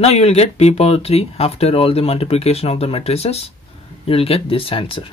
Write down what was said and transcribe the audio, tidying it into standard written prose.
Now you will get b power 3 after all the multiplication of the matrices. You will get this answer.